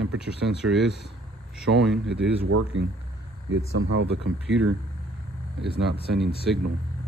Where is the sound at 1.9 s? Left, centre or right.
Right.